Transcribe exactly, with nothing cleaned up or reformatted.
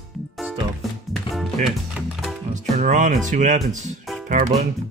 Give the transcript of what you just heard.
stuff. Okay, let's turn her on and see what happens. Power button.